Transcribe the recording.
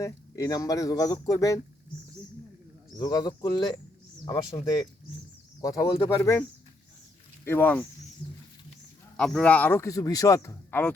এই নাম্বারে যোগাযোগ করবেন। যোগাযোগ করলে আমার সাথে কথা বলতে পারবেন এবং আপনারা আরও কিছু বিশদ আলোচনা।